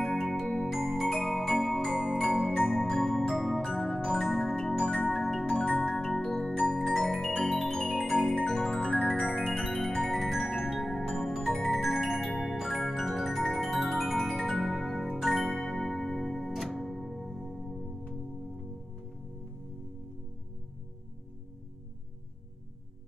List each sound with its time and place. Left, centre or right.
0.1 s music: centre
4.9 s marimba: left
5.2 s music: centre
5.9 s music: centre
8.6 s organ: centre
9.4 s music: centre
10.3 s music: centre
11.8 s music: centre
13.4 s keyboard: centre
15.5 s music: centre